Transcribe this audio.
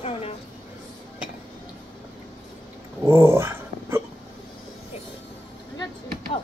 Oh no. Whoa. I got two. Oh.